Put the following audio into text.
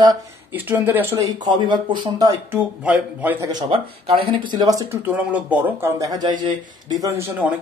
স্টুডেন্টদের আসলে এই খ বিভাগ পোর্শনটা একটু ভয় ভয় থাকে সবার, কারণ এখানে একটু সিলেবাস একটু তুলনামূলক বড়, কারণ দেখা যায় যে ডিফারেন্সিয়েশনে অনেক।